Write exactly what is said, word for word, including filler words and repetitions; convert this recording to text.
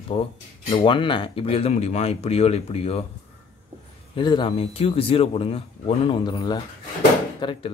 இப்போது இந்த ஒன்னை இப்படி எழுத முடியுமா? இப்படியோ இல்லை இப்படியோ எழுதலாமே. கியூக்கு ஜீரோ போடுங்க, ஒன்றுன்னு வந்துடும்ல, கரெக்ட்.